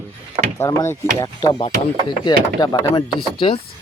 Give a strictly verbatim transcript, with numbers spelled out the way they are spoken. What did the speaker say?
তার মানে কি, একটা বাটাম থেকে একটা বাটামের ডিস্টেন্স।